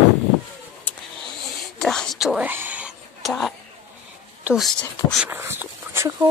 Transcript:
Da, to je. Tu ste puška.